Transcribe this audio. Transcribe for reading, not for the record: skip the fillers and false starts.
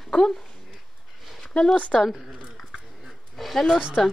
Komm. Na los dann. Na los dann.